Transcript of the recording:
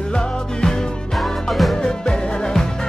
Love you a little bit better.